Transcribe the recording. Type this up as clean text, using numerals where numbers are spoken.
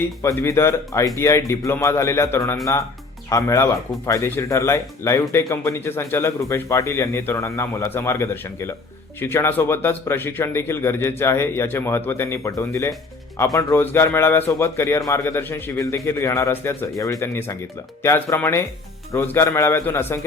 पदवीधर, ITI, diploma झालेल्या तरुणांना हा मेळावा खूप फायदेशीर ठरलाय. लाईव्ह टेक कंपनीचे संचालक रुपेश पाटील यांनी तरुणांना मोलाचं मार्गदर्शन केलं. शिक्षणासोबतच प्रशिक्षण देखील गरजेचे आहे, याचे महत्त्व त्यांनी पटवून दिले. आपण रोजगार मेळाव्यासोबत करिअर मार्गदर्शन शिबिर देखील घेणार असल्याचं यावेळी त्यांनी सांगितलं. त्याचप्रमाणे रोजगार मेळाव्यातून असंख्य